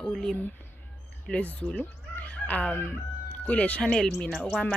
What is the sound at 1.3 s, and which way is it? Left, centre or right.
Speech, left.